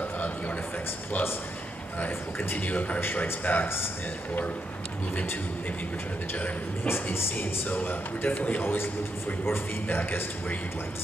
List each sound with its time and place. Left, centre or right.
2.0 s a man's voice: left
3.0 s a man's voice: left
3.6 s speech: left
6.3 s speech: left
6.9 s speech: left
7.3 s speech: left
8.4 s a man's voice: left
8.6 s speech: left